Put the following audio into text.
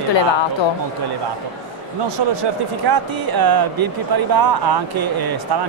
Elevato. Molto elevato. Non solo certificati, BNP Paribas sta